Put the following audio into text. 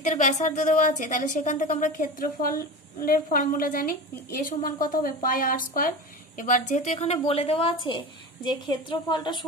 ব্যাসার্ধ দেওয়া আছে, তাহলে সেখান থেকে আমরা ক্ষেত্রফলের ফর্মুলা জানি, এ সমান কত হবে? পাই আর স্কোয়ার। এবার যেহেতু এখানে বলে দেওয়া আছে যে ক্ষেত্রফলটা